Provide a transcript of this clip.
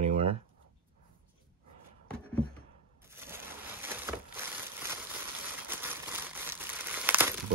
Anywhere.